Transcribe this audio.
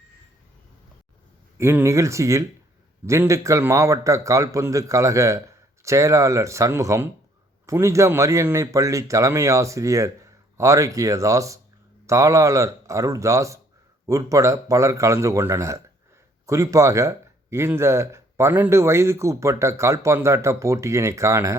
இந்நிகழ்ச்சியில் திண்டுக்கல் மாவட்ட கால்பந்து கழக செயலாளர் சண்முகம், புனித மரியன்னை பள்ளி தலைமை ஆசிரியர் ஆரோக்கியதாஸ், தாளாளர் அருள்தாஸ் உட்பட பலர் கலந்து கொண்டனர். குறிப்பாக இந்த 12 வயதுக்கு உட்பட்ட கால்பந்தாட்ட போட்டியினை காண.